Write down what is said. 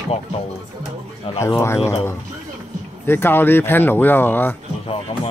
角度，係喎係喎係喎，你加啲 panel 啫嘛。冇錯，咁啊。